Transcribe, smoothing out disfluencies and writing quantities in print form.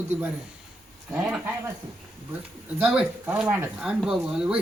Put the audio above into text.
होती बरं. काय रे, काय बस? बस जा वय. कावर भांडत? आम्ही बाबू आलो वय.